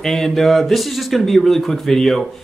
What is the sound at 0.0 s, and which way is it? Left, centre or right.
Speech, centre.